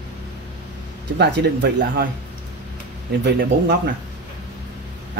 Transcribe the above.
Chúng ta chỉ định vị lại thôi, định vị lại bốn góc nè.